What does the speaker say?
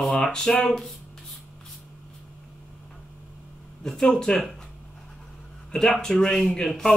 Like so. The filter adapter ring and power